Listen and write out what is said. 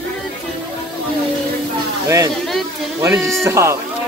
When? When did you stop?